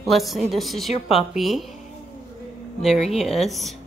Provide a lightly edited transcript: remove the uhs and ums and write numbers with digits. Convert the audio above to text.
Leslie, this is your puppy. There he is.